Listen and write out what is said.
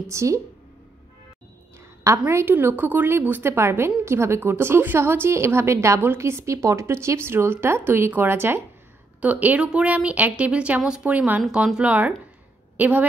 নিচ্ছি। আপনারা একটু লক্ষ্য করলেই বুঝতে পারবেন কিভাবে করছি। খুব সহজেই এভাবে double crispy potato chips রোলটা তৈরি করা যায়। তো এর উপরে আমি 1 টেবিল চামচ পরিমাণ কর্নফ্লাওয়ার এভাবে।